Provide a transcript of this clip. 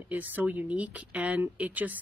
is so unique, and it just